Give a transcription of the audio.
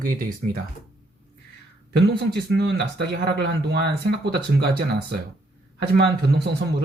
되겠습니다. 변동성 지수는 나스닥이 하락을 한 동안 생각보다 증가하지 않았어요. 하지만 변동성 선물은